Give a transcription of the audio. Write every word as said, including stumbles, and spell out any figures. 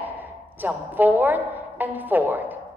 Jump forward and forward.